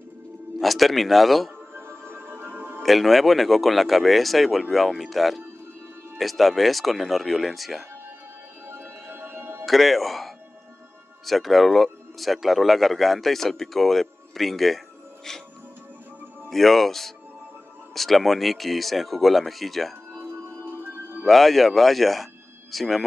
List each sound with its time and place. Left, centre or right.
0.6 s speech: centre
1.7 s music: right
2.8 s speech: centre
8.6 s music: right
9.7 s speech: centre
16.4 s speech: centre
20.2 s music: right
21.3 s speech: centre